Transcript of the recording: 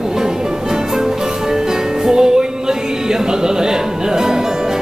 Foi Maria Madalena.